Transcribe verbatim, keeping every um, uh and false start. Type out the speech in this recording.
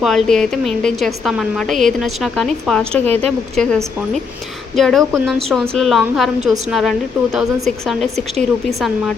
Quality అయితే maintain చేస్తామన్నమాట. ఏది నచ్చినా కానీ ఫాస్ట్గా అయితే బుక్ చేసేసుకోండి. జడో కుందన్ స్టోన్స్లో లాంగ్ హారం చూస్తున్నారండి, two thousand six hundred sixty rupees అనమాట.